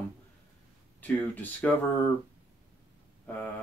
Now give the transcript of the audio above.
To discover.